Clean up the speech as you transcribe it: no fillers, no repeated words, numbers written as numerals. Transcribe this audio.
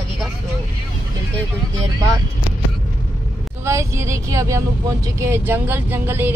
लगेगा। तो मिलते हैं कुछ देर बाद। तो गाइस ये देखिए अभी हम लोग पहुंच चुके हैं जंगल जंगल।